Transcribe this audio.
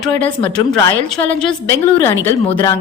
Riders மற்றும் Royal Challengers Bengaluru அணிகள் மோதுறாங்க.